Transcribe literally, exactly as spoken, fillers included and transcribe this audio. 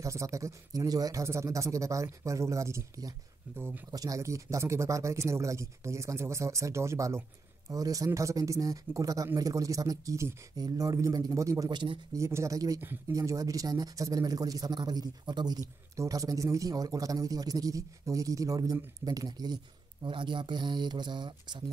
अठारह सौ सात तक इन्होंने जो है अठारह सौ सात में दासों के व्यापार पर रोक लगा दी थी, ठीक है। तो क्वेश्चन आएगा कि दासों के व्यापार पर किसने रोक लगाई थी, तो ये इसका आंसर होगा सर जॉर्ज बार्लो। और सन अठारह सौ पैंतीस में कोलकाता मेडिकल कॉलेज की स्थापना की थी लॉर्ड विलियम बेंटिक ने। बहुत ही इंपॉर्टेंट क्वेश्चन है, ये पूछा जाता है कि भाई इंडिया में जो है ब्रिटिश टाइम में सबसे पहले मेडिकल कॉलेज की स्थापना कहाँ पर हुई थी और कब हुई थी, तो अठारह सौ पैंतीस में हुई थी और कोलकाता में हुई थी, और किसने की थी, तो ये की थी लॉर्ड विलियम बेंटिक ने, ठीक है जी। और आगे आपके हैं ये थोड़ा सा।